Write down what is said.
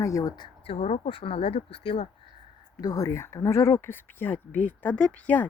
Є от цього року, що вона ледве пустила до гори. Та вона вже років з 5, та де 5?